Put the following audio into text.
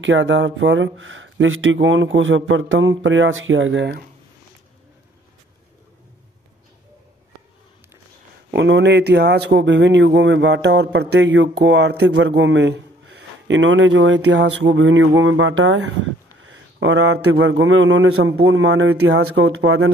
के आधार पर दृष्टिकोण को सर्वप्रथम प्रयास किया गया है। उन्होंने इतिहास को विभिन्न युगों में बांटा और प्रत्येक युग को आर्थिक वर्गों में। इन्होंने जो है इतिहास को विभिन्न युगों में बांटा है और आर्थिक वर्गों में। उन्होंने संपूर्ण मानव इतिहास का उत्पादन।